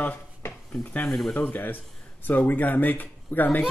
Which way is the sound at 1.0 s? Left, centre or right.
Centre.